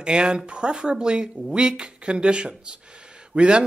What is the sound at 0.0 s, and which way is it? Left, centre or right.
Speech, right.